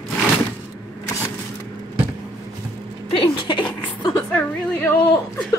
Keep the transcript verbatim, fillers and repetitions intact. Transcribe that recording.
Pancakes, those are really old.